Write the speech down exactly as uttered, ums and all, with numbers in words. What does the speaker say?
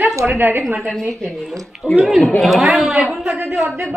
পরে direct mutton নিয়ে খেয়ে নিল। বেগুন ভাজা দিয়ে অর্ধেক।